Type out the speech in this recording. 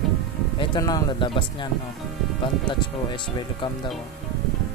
Ito na ang lalabas niyan, oh. Funtouch OS welcome daw, oh.